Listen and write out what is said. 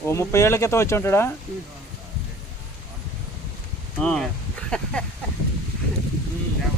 ఓ 30 ఏళ్ళ క్రితం వచ్చి ఉంటాడా? ఆ.